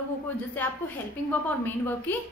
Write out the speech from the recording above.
लोगों को, जिससे आपको हेल्पिंग वर्ब और मेन वर्ब की।